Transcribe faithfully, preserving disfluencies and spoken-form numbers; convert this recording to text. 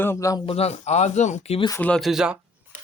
Buradan buradan ağzım gibi fırlatacağım.